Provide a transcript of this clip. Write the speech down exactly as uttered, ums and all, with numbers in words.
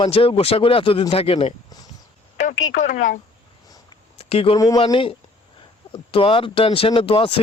মানুষের গোসা করে এতদিন থাকে না। তো কি করবো? কি করবো মানে, তোমার টেনশনে তোমার।